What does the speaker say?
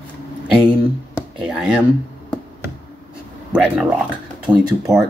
AIM, AIM, Ragnarok, 22 part.